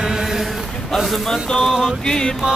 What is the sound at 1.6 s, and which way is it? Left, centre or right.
Music, centre.